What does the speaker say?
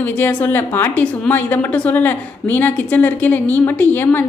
விஜயா சொல்ல, பாட்டி சும்மா இதை மட்டும் சொல்லலை, மீனா கிச்சனில் இருக்கையில நீ மட்டும் ஏமா.